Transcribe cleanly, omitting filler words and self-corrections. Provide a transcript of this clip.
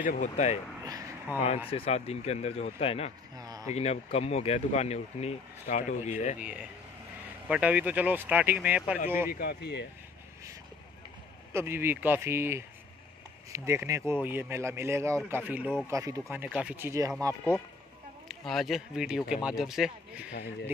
जब होता है। हाँ। 5 से 7 दिन के अंदर जो होता है ना। हाँ। लेकिन अब कम हो गया, दुकानें उठनी स्टार्ट हो गई है। बट अभी तो चलो स्टार्टिंग में है, पर जो अभी भी काफ़ी है, अभी भी काफ़ी देखने को ये मेला मिलेगा और काफ़ी लोग, काफ़ी दुकानें, काफ़ी चीज़ें हम आपको आज वीडियो के माध्यम से दिखाएंगे।